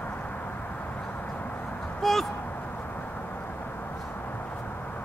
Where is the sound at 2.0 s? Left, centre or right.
Centre.